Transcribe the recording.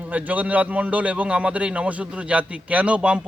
যোগেন্দ্রনাথ মণ্ডল এবং আমাদের এই নমশূদ্র জাতি কেন বাম।